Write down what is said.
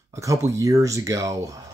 A couple years ago,